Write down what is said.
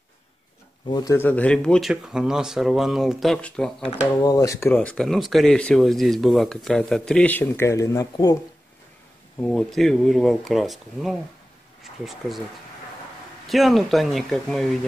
Вот этот грибочек у нас рванул так, что оторвалась краска. Ну, скорее всего, здесь была какая-то трещинка или накол. Вот, и вырвал краску. Ну, что сказать. Тянут они, как мы видим.